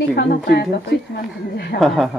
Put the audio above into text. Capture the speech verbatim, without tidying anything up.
खाना पाए तो इस मन।